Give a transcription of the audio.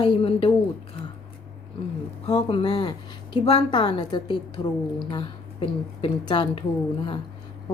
มันดูดค่ะ พ่อกับแม่ที่บ้านตาน่ะจะติดทรูนะเป็นจานทรูนะคะ